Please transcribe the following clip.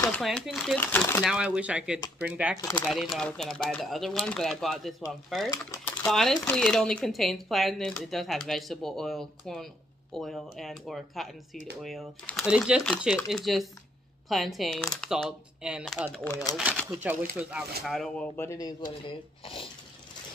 The plantain chips, which now I wish I could bring back because I didn't know I was going to buy the other ones, but I bought this one first. But honestly, it only contains plantains. It does have vegetable oil, corn oil, and or cottonseed oil. But it's just a chip. It's just plantain, salt, and an oil, which I wish was avocado oil, but it is what it is.